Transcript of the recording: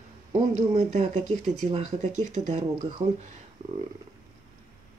Он думает, да, о каких-то делах, о каких-то дорогах. Он